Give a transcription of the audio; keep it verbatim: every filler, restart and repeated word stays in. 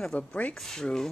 Of a breakthrough.